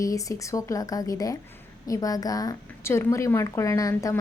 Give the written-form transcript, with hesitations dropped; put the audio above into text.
6 ಓ clock ಆಗಿದೆ. ಇವಾಗ ಚುರ್ಮುರಿ ಮಾಡ್ಕೊಳ್ಳೋಣ ಅಂತ.